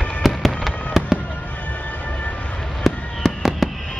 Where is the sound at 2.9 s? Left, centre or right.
Centre.